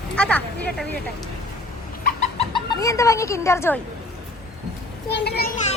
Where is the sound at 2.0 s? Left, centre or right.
Centre.